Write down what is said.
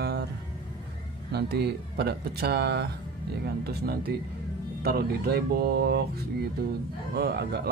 Nanti pada pecah ya kan, terus nanti taruh di dry box gitu, oh, agak.